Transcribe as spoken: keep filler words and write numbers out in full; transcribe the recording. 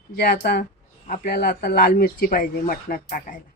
जे आता आपल्याला आता लाल मिरची पाहिजे मटणात टाकायला.